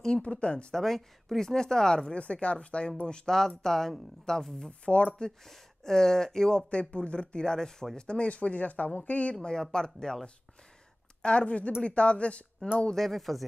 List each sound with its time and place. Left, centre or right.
0.2 s speech: left
0.7 s speech: centre
2.1 s speech: left
5.4 s speech: centre
6.7 s speech: left
11.2 s speech: left
12.9 s speech: centre